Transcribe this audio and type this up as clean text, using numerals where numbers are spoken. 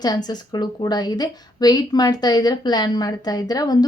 ಚಾನ್ಸಸ್ಗಳು ಕೂಡ ಇದೆ. ವೆಯ್ಟ್ ಮಾಡ್ತಾ ಇದ್ದೀರಾ, ಪ್ಲ್ಯಾನ್ ಮಾಡ್ತಾ ಇದ್ದೀರಾ ಒಂದು.